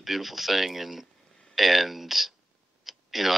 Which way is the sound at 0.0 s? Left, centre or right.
Centre.